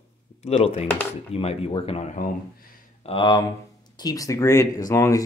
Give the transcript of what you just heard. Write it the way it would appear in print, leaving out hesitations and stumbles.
Little things that you might be working on at home. Keeps the grid as long as